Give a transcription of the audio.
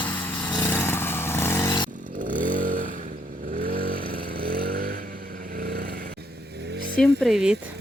Всім привіт!